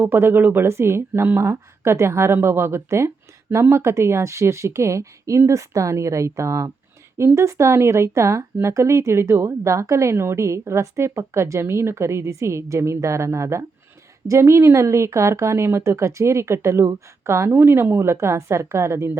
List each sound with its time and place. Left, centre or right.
0.0 s a woman's voice: right